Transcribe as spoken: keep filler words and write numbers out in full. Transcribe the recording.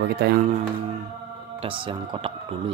Kita yang tes yang kotak dulu.